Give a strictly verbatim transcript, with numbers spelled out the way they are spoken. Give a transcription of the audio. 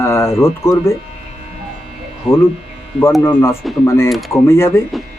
রোধ করবে, হলুদ বর্ণ নষ্ট মানে কমে যাবে।